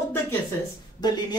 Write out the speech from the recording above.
The cases, the linear.